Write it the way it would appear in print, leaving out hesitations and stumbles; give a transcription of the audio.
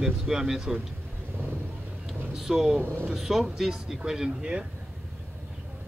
The square method. So to solve this equation here,